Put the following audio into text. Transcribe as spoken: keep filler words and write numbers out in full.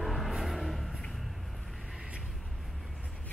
(no speech)